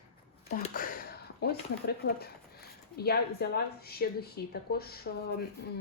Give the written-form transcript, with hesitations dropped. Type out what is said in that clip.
Так, ось, наприклад, я взяла ще духи. Також.